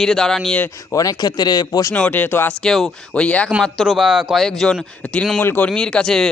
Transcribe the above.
দ্বারা নিয়ে অনেক ক্ষেত্রে প্রশ্ন ওঠে। তো আজকেও ওই একমাত্র বা কয়েকজন তৃণমূল কর্মীর কাছে।